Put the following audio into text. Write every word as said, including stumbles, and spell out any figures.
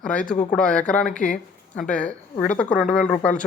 రైతుకు కూడా ఎకరానికి అంటే విడతకు రెండు వేల రూపాయలు.